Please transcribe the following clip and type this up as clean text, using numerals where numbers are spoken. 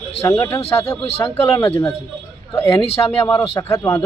સંગઠન સાથે કોઈ સંકલન જ નથી, તો એની સામે અમારો સખત વાંધો.